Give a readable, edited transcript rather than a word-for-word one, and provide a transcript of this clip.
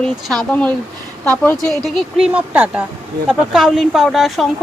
মরিচ, সাদা মরিচ, তারপর হচ্ছে এটা কি cream of tata, তারপর কাউলিন পাউডার, শঙ্খ।